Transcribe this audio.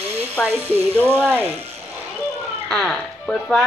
มีไฟสีด้วย เปิดไฟ